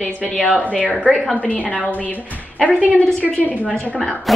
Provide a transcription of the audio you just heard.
Today's video. They are a great company and I will leave everything in the description if you want to check them out.